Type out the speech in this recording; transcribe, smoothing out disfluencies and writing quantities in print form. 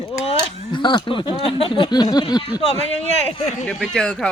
โอ้ย ตัวมันยังใหญ่ เดี๋ยวไปเจอเขา